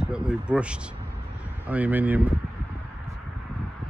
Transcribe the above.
Got the brushed aluminium.